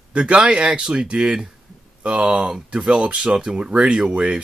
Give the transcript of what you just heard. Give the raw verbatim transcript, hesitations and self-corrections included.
The guy actually did um, develop something with radio waves.